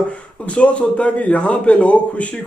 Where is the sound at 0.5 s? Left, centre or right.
Left.